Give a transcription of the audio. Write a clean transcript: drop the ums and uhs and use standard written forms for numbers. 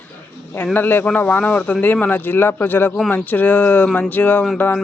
ఎండలు లేకుండా వాన పడుతుంది. మన జిల్లా ప్రజలకు మంచిగా ఉంటుందని.